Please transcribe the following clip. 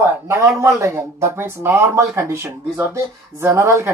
Normal, that means normal condition. These are the general.